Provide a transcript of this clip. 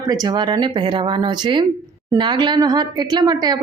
આપણે જવારાને પહેરાવવાનો છે. નાગલાનો હાર એટલા માટે.